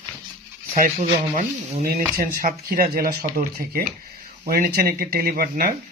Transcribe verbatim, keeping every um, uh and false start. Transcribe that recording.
সাইফুর রহমান, উনি নিচ্ছেন সাতক্ষীরা জেলা সদর থেকে। উনি নিচ্ছেন একটি টেলিপার্টনার।